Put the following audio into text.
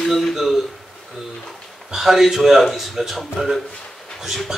그 파리 조약이 있습니다. 1898.